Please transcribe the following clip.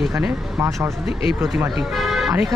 এখানে মা সরস্বতী এই প্রতিমাটি। আর এখানে।